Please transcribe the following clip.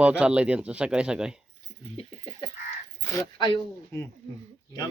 चाललंय त्यांचं सकाळी सकाळी. आयो.